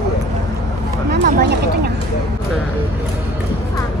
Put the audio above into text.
Mama banyak itunya.